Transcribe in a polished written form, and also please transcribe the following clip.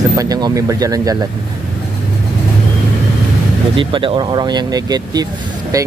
Sepanjang Omi berjalan-jalan. Jadi pada orang-orang yang negatif.